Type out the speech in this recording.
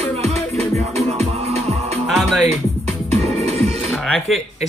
Anda ahí. La verdad es que